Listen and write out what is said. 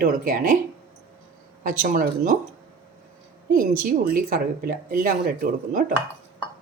ഇട്ട് കൊടുക്കുകയാണേ. പച്ചമുളക് ഇടുന്നു, ഇഞ്ചി, ഉള്ളി, കറിവേപ്പില എല്ലാം കൂടെ ഇട്ട് കൊടുക്കുന്നു കേട്ടോ.